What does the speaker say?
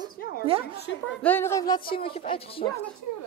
Ja hoor, Ja? Super. Wil je nog even laten zien wat je hebt uitgezocht? Ja, natuurlijk.